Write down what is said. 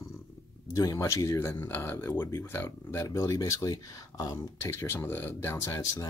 Doing it much easier than it would be without that ability, basically. Takes care of some of the downsides to them.